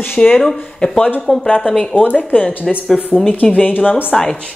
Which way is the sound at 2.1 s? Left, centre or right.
Left.